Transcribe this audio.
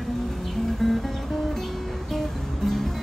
(no speech)